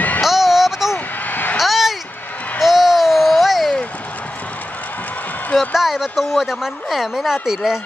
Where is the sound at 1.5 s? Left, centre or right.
Centre.